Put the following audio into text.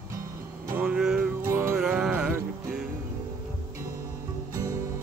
Wondered what I could do.